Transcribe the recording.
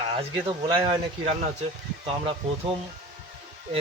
আজকে তো বলাই হয় না কি রান্না হচ্ছে, তো আমরা প্রথম।